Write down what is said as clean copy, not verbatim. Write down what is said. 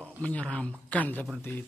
Menyeramkan seperti itu.